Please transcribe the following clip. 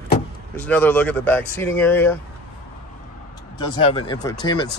Here's another look at the back seating area. It does have an infotainment